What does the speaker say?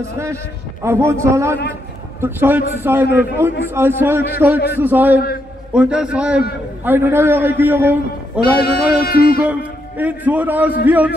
Das Recht auf unser Land stolz zu sein, auf uns als Volk stolz zu sein und deshalb eine neue Regierung und eine neue Zukunft in 2024.